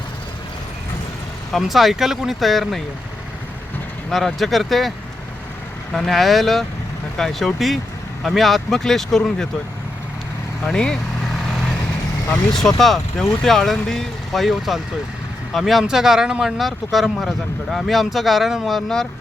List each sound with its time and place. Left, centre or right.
1.5 s speech: centre
4.1 s speech: centre
10.6 s speech: centre
12.3 s speech: centre